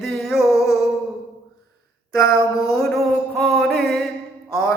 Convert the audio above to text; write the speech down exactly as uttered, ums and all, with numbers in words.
দিও, তেমন ক্ষণে।